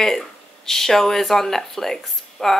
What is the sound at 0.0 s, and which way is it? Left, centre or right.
Speech, centre.